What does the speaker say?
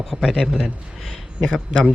เข้าไปได้เหมือนกัน นี่ครับดำ